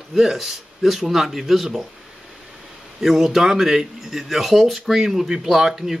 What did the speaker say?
This will not be visible. It will dominate. The whole screen will be blocked and you